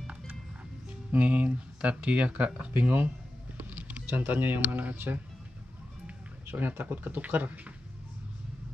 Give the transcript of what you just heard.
Ini tadi agak bingung jantannya yang mana aja, soalnya takut ketukar.